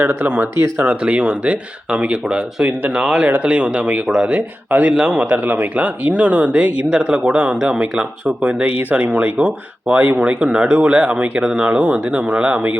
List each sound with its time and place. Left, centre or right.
0.1 s speech: right
0.5 s speech: right
0.9 s speech: right